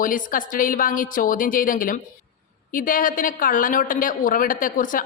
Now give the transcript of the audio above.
police കസ്റ്റഡിയിൽ വാങ്ങി ചോദ്യം ചെയ്തെങ്കിലും ഇദ്ദേഹത്തിന് കള്ളനോട്ടിന്റെ ഉറവിടത്തെക്കുറിച്ച്